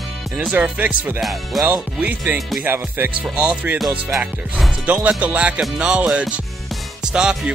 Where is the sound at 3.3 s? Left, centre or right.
Right.